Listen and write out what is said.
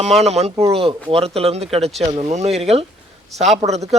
மண்புழு உரத்துலேருந்து கிடைச்ச அந்த நுண்ணுயிர்கள் சாப்பிட்றதுக்கு.